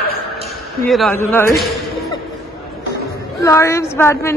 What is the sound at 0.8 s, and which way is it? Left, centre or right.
Speech, centre.